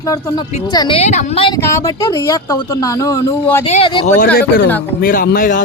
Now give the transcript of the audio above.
మాట్లాడుతున్న పిచ్చ, నేను అమ్మాయిని కాబట్టి రియాక్ట్ అవుతున్నాను. నువ్వు అదే ఎవరు చెప్పారు? మీరు అమ్మాయి కాదు.